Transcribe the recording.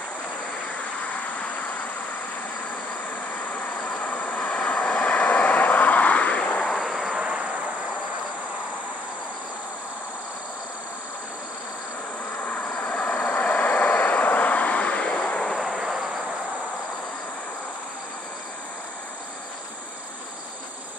(no speech)